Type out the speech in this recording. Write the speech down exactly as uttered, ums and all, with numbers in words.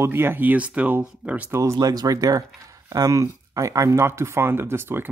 Yeah, he is still, there's still his legs right there. Um, I, I'm not too fond of this toy.